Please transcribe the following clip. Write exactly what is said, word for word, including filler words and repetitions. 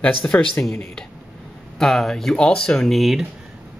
That's the first thing you need. Uh, you also need